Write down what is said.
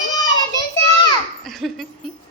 తెలుసా?